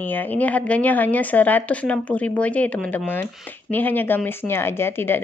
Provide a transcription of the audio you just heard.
Ya, ini harganya hanya 160.000 aja ya teman-teman. Ini hanya gamisnya aja, tidak.